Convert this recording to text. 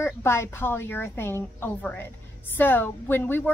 By polyurethaning over it. So when we